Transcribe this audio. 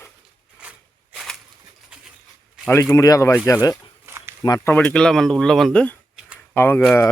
அழிக்க முடியாத வாய்க்கால். மற்றபடிக்கெல்லாம் வந்து உள்ளே வந்து அவங்க.